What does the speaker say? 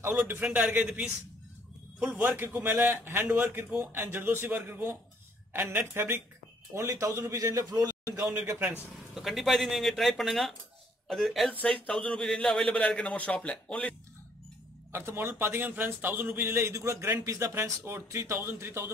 அவ்வளோ டிஃப்ரெண்டாக இருக்கு இது piece. Full work இருக்கும், மேலே ஹேண்ட் ஒர்க் இருக்கும் அண்ட் ஜர்தோசி ஒர்க் இருக்கும் and net fabric. Only 1000 rupees ரேஞ்சில் ஃப்ளோர் கவுன் இருக்கு ஃப்ரெண்ட்ஸ். ஸோ கண்டிப்பாக இது நீங்கள் ட்ரை பண்ணுங்க. அது L size 1000 rupees ரேஞ்சில் அவைலபிளாக இருக்கு நம்ம ஷாப்ல ஓன்லி. அடுத்த மாடல் பார்த்தீங்கன்னா ஃப்ரெண்ட்ஸ், 1000 ருபீஸ்ல இது கூட கிராண்ட் பீஸ் தான் ஃப்ரெண்ட்ஸ். ஒரு 3000 3000.